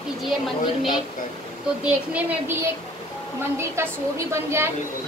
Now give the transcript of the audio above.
दीजिए मंदिर में, तो देखने में भी एक मंदिर का शो भी बन जाए।